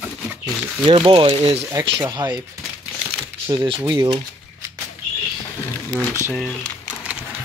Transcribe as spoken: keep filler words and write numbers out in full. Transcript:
Your boy is extra hype for this wheel. You know what I'm saying?